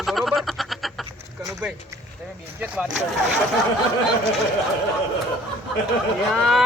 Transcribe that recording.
બરોબર કનુભાઈ, તમે બીજી એક વાત કરો. યા.